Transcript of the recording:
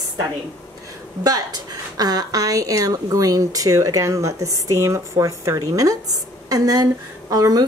Stunning. But I am going to, again, let this steam for 30 minutes, and then I'll remove.